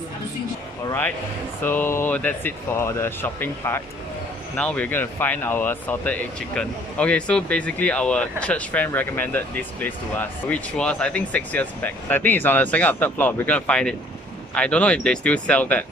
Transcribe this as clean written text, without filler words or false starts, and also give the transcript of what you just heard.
Alright, so that's it for the shopping part. Now we're gonna find our salted egg chicken. Okay, so basically our church friend recommended this place to us, which was I think 6 years back. I think it's on the second or third floor. We're gonna find it. I don't know if they still sell that.